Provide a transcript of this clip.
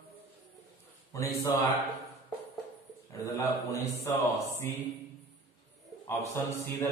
1908, ଏଟା ଦେଲା 1980, option C.